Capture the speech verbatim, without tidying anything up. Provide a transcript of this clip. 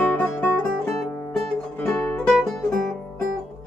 (no speech)